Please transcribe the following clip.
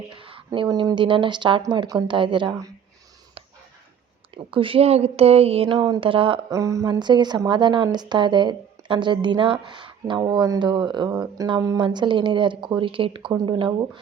ನೀವು ನಿಮ್ಮ ದಿನನ ಸ್ಟಾರ್ಟ್ ಮಾಡ್ಕೊತಾ ಇದ್ದೀರಾ. ಖುಷಿ ಆಗುತ್ತೆ, ಏನೋ ಒಂಥರ ಮನಸ್ಸಿಗೆ ಸಮಾಧಾನ ಅನ್ನಿಸ್ತಾ ಇದೆ. ಅಂದರೆ ದಿನ ನಾವು ಒಂದು ನಮ್ಮ ಮನಸ್ಸಲ್ಲಿ ಏನಿದೆ ಅದು ಕೋರಿಕೆ ಇಟ್ಕೊಂಡು ನಾವು.